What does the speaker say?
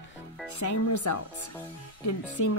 Same results. Didn't seem